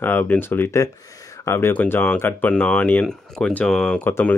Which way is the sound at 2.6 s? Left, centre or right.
Left.